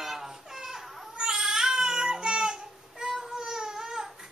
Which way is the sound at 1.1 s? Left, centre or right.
Right.